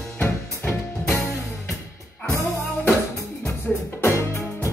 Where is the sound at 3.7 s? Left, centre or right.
Centre.